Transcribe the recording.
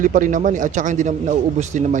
Pa rin naman eh, at saka hindi na nauubos din naman.